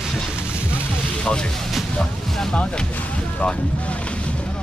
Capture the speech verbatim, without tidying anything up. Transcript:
谢谢，多谢，来，来。